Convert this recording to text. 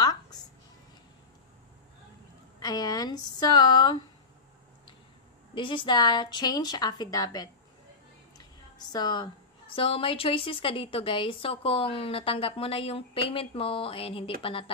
Box. Ayan. So, this is the change affidavit. So may choices ka dito, guys. So, kung natanggap mo na yung payment mo and hindi pa.